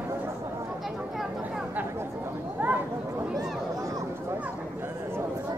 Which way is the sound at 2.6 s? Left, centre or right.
Right.